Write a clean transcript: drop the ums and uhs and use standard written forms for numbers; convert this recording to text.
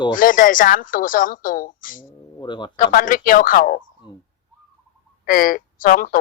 เลยได้สามตัวสองตัว โอ้ได้ฮอด ก็ฟันไปเกี่ยวเขา อืม ได้สองตั